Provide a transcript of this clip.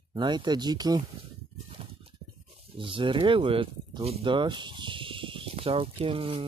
No i te dziki zryły tu dość całkiem.